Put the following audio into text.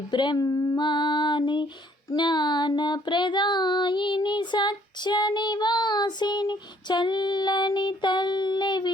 బ్రహ్మాని జ్ఞాన ప్రదాయిని సత్య నివాసిని చల్లని తల్లి.